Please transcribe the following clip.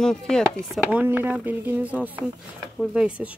Bunun fiyatı ise 10 lira, bilginiz olsun. Burada ise